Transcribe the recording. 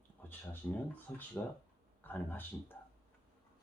거치하시면 설치가 가능하십니다.